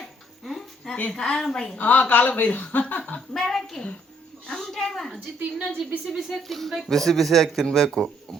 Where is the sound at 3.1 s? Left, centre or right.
Centre.